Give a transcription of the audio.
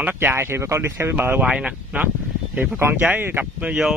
Đất dài thì bà con đi theo cái bờ hoài nè, đó thì bà con chế cặp vô.